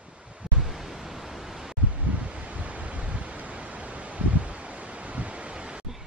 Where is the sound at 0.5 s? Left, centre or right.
Centre.